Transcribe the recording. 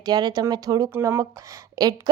ત્યારે તમે થોડુંક નમક એડ.